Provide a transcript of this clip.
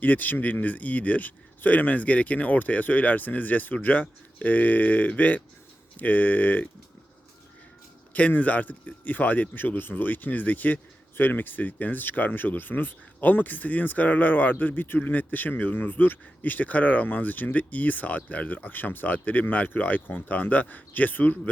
İletişim diliniz iyidir. Söylemeniz gerekeni ortaya söylersiniz cesurca ve kendinizi artık ifade etmiş olursunuz. O içinizdeki söylemek istediklerinizi çıkarmış olursunuz. Almak istediğiniz kararlar vardır. Bir türlü netleşemiyorsunuzdur. İşte karar almanız için de iyi saatlerdir. Akşam saatleri Merkür Ay kontağında cesur ve